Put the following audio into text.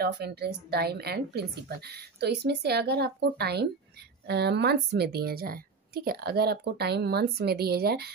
Of interest, time and principal. तो इसमें से अगर आपको टाइम मंथ्स में दिए जाए, ठीक है, अगर आपको टाइम मंथ्स में दिए जाए।